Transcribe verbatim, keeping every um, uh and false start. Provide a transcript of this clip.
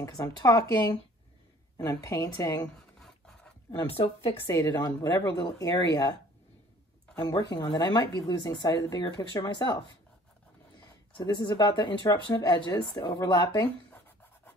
Because I'm talking and I'm painting and I'm so fixated on whatever little area I'm working on that I might be losing sight of the bigger picture myself. So this is about the interruption of edges, the overlapping.